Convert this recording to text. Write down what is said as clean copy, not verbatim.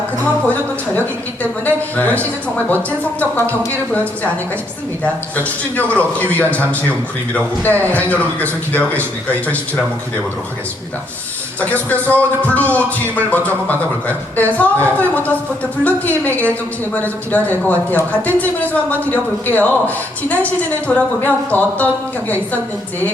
그동안 보여줬던 전력이 있기 때문에 올 시즌 정말 멋진 성적과 경기를 보여주지 않을까 싶습니다. 그러니까 추진력을 얻기 위한 잠시의 웅크림이라고 팬 여러분께서 기대하고 계시니까 2017 한번 기대해 보도록 하겠습니다. 자, 계속해서 이제 블루 팀을 먼저 한번 만나볼까요? 네, 서퍼플 모터스포트 블루팀에게 좀 질문을 좀 드려야 될 것 같아요. 같은 질문을 좀 한번 드려볼게요. 지난 시즌을 돌아보면 또 어떤 경기가 있었는지.